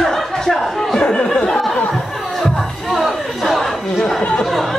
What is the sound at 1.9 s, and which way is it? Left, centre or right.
Chatter, centre.